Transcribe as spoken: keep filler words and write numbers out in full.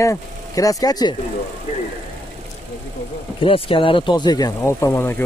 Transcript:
Kraskachi? Kraskalari toza ekan, old tomondan.